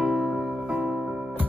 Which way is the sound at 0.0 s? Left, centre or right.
Right.